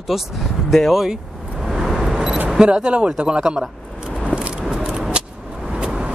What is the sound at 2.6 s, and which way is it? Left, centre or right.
Speech, centre.